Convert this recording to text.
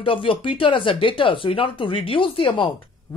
Of view of Peter as a debtor. So in order to reduce the amount,